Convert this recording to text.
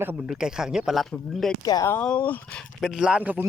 นะครับผม ไก่ข้างเฮียปลาลัดผม ได้แก้ว เป็นล้านครับผม